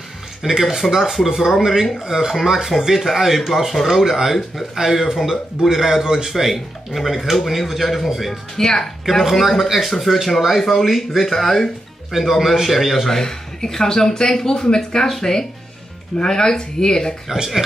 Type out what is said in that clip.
En ik heb het vandaag voor de verandering gemaakt van witte ui in plaats van rode ui. Met uien van de boerderij uit Waddinxveen. En dan ben ik heel benieuwd wat jij ervan vindt. Ja. Ik heb hem gemaakt met extra virgin olijfolie, witte ui en dan sherry azijn. Ik ga hem zo meteen proeven met kaasvlees. Maar hij ruikt heerlijk. Ja, hij is echt.